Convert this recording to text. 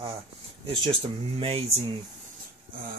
It's just amazing.